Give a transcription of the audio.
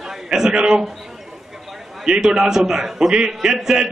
ऐसा करो, यही तो डांस होता है। Okay, get set.